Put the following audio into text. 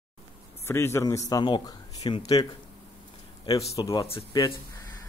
Фрезерный станок Fintech F125.